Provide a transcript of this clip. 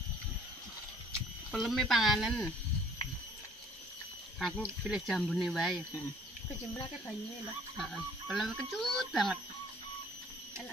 Peleme panganan. Aku pilih jambune wae. Kejemblake banyune, Mbak. Heeh. Peleme kecut banget.